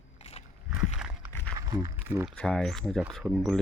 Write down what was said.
ลูกชายมาจากชลบุรี